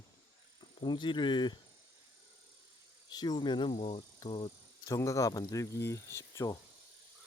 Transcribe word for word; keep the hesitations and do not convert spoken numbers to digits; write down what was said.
봉지를 씌우면은 뭐 더 정가가 만들기 쉽죠.